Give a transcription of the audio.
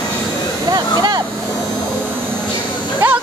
Get up, get up. Go,